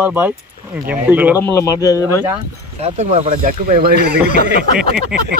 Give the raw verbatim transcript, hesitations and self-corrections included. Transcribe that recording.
பாய். உடம்புல மாட்டாது பாய். சரத்குமார் படம் ஜக்கு பையன் மாதிரி இருக்கு.